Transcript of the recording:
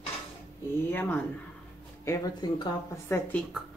Yeah, man. Everything copacetic.